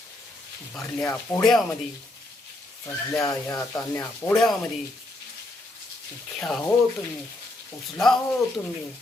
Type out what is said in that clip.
भरल्या पोळ्यामध्ये, सजल्या ह्या तान्या पोळ्यामध्ये, घ्या हो तुम्ही, उचला हो तुम्ही.